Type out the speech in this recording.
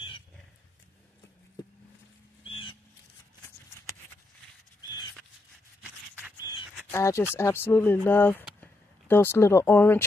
I just absolutely love those little orange